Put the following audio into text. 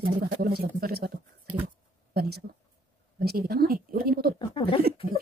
Sinabi ko, nakatulong na siya. Sa kwarto. Sabi ko, Vanessa to. Vanessa TV. Tama nga eh. Ulit din po to.